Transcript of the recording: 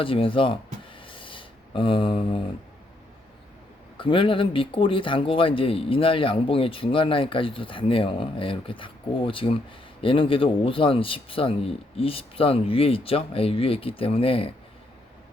떨어지면서 금요일날은 밑꼬리 단거가 이제 이날 양봉의 중간 라인까지도 닿네요. 예, 이렇게 닿고 지금 얘는 그래도 5선, 10선, 20선 위에 있죠. 예, 위에 있기 때문에.